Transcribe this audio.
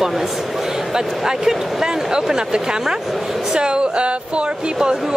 Performance. But I could then open up the camera. So for people who